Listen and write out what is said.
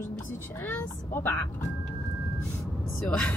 Может быть, сейчас? Опа! Все.